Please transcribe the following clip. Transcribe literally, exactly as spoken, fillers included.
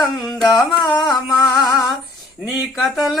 చందమామ నీ కథల.